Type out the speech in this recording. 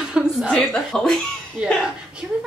Dude, the holy. Yeah. I can't believe